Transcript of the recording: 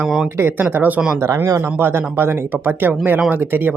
அவன்கிட்ட எத்தனை தடவை சொன்னோம் அந்த ரம்யாவை நம்பாத நம்பாதன்னு. இப்போ பற்றியா உண்மையெல்லாம் உனக்கு தெரிய.